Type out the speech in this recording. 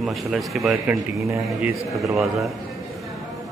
माशाल्लाह इसके बाहर कंटीन है, ये इसका दरवाज़ा है।